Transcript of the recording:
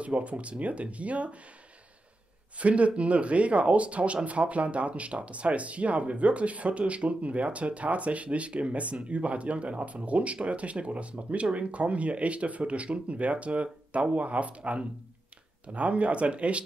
Überhaupt funktioniert, denn hier findet ein reger Austausch an Fahrplandaten statt. Das heißt, hier haben wir wirklich Viertelstundenwerte tatsächlich gemessen. Über halt irgendeine Art von Rundsteuertechnik oder Smart Metering kommen hier echte Viertelstundenwerte dauerhaft an. Dann haben wir also ein echt